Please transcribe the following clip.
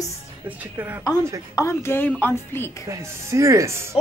Let's check that out. Arm game on fleek. That is serious.